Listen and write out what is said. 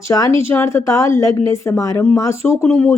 સમાચારની જાણ થતાં લગ્ન સમારંભમાં શોકનું મોજું.